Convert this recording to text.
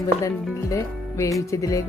തണ്ടിന്റെ വേവിച്ചതിലേക്ക്.